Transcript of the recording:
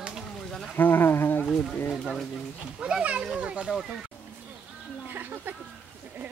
হ্যাঁ হ্যাঁ হ্যাঁ, গুড, এই ভালো।